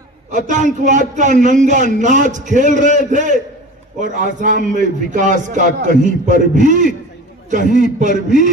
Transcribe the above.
आतंकवाद का नंगा नाच खेल रहे थे और आसाम में विकास का कहीं पर भी।